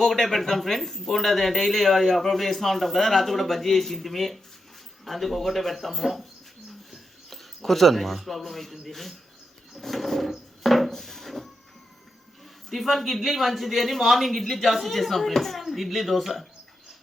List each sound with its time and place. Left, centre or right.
0.0 s speech: centre
10.6 s a sound: centre
12.7 s speech: centre